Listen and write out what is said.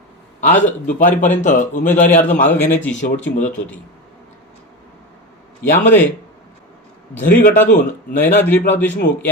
आज दुपारीपर्यंत उमेदवारी अर्ज मागं घेण्याची शेवटची मुदत होती. यामध्ये झरी गटातून नयना दिलीपराव देशमुख.